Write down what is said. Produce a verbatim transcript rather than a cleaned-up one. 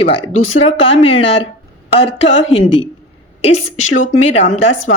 शिवाय दुसरं का मिळणार? अर्थ हिंदी. इस श्लोक में रामदास.